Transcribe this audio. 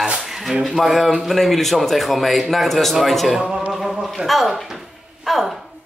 Maar we nemen jullie zo meteen gewoon mee naar het restaurantje. Oh. Oh.